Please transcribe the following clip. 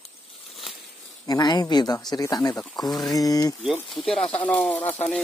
Enake piye to ceritane to? Gurih. Yo, putih rasakno rasane.